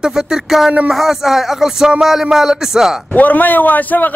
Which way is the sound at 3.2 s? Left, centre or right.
Left.